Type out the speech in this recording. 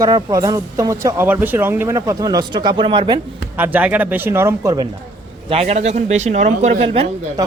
করার প্রধান উত্তম হচ্ছে ওভার বেশি রং নেবেন না, প্রথমে নষ্ট কাপড়ে মারবেন, আর জায়গাটা বেশি নরম করবেন না। জায়গাটা যখন বেশি নরম করে ফেলবেন।